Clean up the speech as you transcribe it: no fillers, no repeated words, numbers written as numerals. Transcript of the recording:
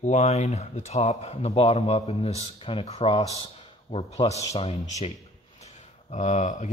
line the top and the bottom up in this kind of cross or plus sign shape. Again,